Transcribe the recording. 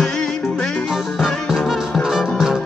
Mean, mean, mean.